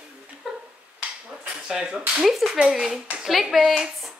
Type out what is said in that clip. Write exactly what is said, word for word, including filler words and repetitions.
Wat zei je toch? Liefdesbaby. Clickbait.